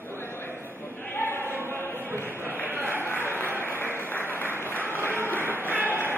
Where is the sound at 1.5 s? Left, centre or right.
Right.